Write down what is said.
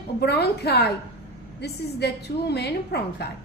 Bronchi. This is the two main bronchi.